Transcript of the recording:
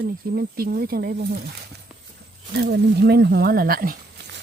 นี่สิแม่นติงหรือจังไดบ่ฮู้ แต่ว่านี่สิแม่นหัวแล้วล่ะนี่